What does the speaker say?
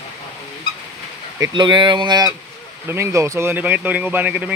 Itlog na ng mga Domingo. So hindi pang itlog ng uban ng Domingo.